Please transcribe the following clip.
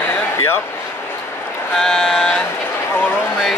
Yep. And our own made.